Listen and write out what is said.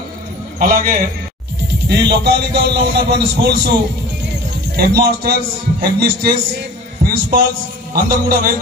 అలాగే ఈ లొకాలిటీలో ఉన్నటువంటి schools head masters, head mistress, principals అందరూ కూడా వేదిక.